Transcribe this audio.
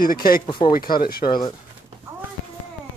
See the cake before we cut it, Charlotte. I want.